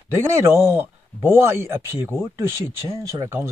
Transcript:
ဒီကနေ့တော့ဘဝ၏အဖြေကိုတွေ့ရှိခြင်းဆိုတဲ့ခေါင်း